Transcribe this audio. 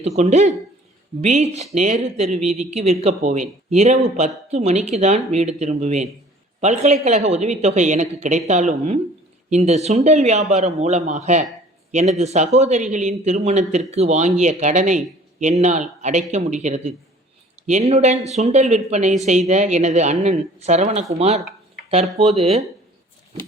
கொண்டு பீச் நேரு தெரு வீதிக்கு விற்கப் போவேன். இரவு 10 மணிக்கு தான் வீடு திரும்புவேன். பல்கலைக்கழக உதவித்தொகை எனக்கு கிடைத்தாலும் இந்த சுண்டல் வியாபாரம் மூலமாக எனது சகோதரிகளின் திருமணத்திற்கு வாங்கிய கடனை என்னால் அடைக்க முடிகிறது. என்னுடன் சுண்டல் விற்பனை செய்த எனது அண்ணன் சரவணகுமார் தற்போது.